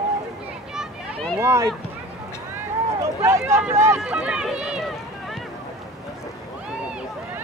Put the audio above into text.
Going wide. Go, Brett, go, Brett.